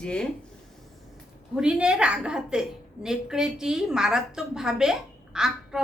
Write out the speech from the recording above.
যে হরিণের আঘাতে নেকড়েটি মারাত্মকভাবে।